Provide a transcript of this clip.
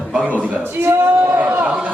마귀가 어디 가요? 지옥! 네, 마귀가.